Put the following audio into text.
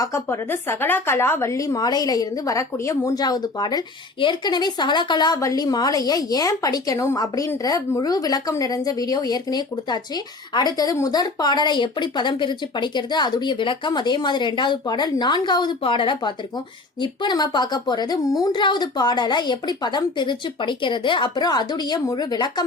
பார்க்க போறது சகலகலா வல்லி மாலையில இருந்து வரக்கூடிய மூன்றாவது பாடல். ஏற்கனவே சகலகலா வல்லி மாலையை ஏன் படிக்கணும் அப்படின்ற முழு விளக்கம் நிறைஞ்ச வீடியோ ஏற்கனவே கொடுத்தாச்சு. அடுத்தது முதற் பாடலை எப்படி பதம் பிரிச்சு படிக்கிறது, அதுடைய விளக்கம். அதே மாதிரி ரெண்டாவது பாடல், நான்காவது பாடலை பார்த்திருக்கோம். இப்போ நம்ம பார்க்க போறது மூன்றாவது பாடலை எப்படி பதம் பிரிச்சு படிக்கிறது, அப்புறம் அதுடைய முழு விளக்கம்.